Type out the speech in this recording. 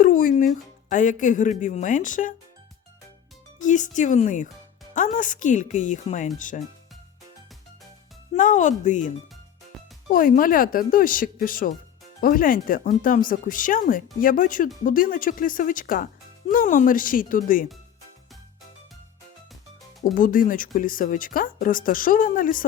Отруйних. А яких грибів менше? Їстівних. А наскільки їх менше? На один. Ой, малята, дощик пішов. Погляньте, он там за кущами я бачу будиночок лісовичка. Нумо мерщій туди. У будиночку лісовичка розташована лісова.